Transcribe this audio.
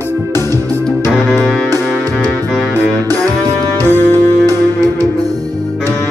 (no speech)